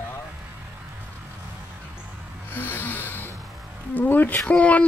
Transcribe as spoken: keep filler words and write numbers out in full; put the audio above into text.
Which one?